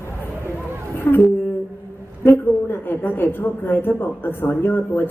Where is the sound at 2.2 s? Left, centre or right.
Left.